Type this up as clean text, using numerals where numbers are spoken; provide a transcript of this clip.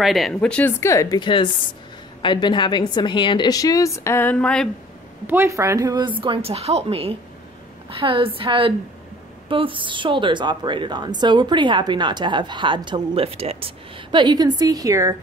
Right in, which is good because I'd been having some hand issues, and my boyfriend, who was going to help me, has had both shoulders operated on. So we're pretty happy not to have had to lift it. But you can see here,